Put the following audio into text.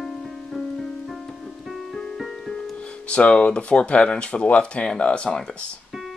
So the four patterns for the left hand sound like this.